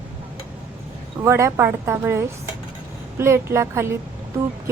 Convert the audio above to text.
वड्या पाडता वेळेस प्लेटला खाली तूप.